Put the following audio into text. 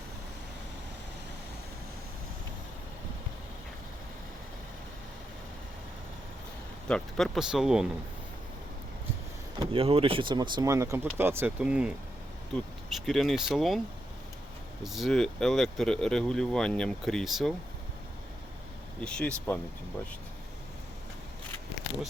Так, тепер по салону. Я говорю, що це максимальна комплектація, тому тут шкіряний салон з електрорегулюванням крісел. І ще й з пам'яттю, бачите. Ось.